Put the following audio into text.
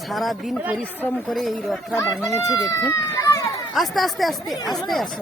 সারা দিন পরিশ্রম করে এই রথটা বানিয়েছে দেখুন। আস্তে আস্তে আস্তে আস্তে আসো।